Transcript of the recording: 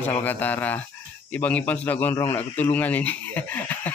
Sama Katara. Ini Bang Ipan sudah gondrong, nak ketulungan ini.